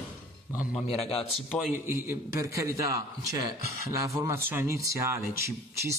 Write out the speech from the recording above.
Mamma mia ragazzi, poi per carità, cioè, la formazione iniziale ci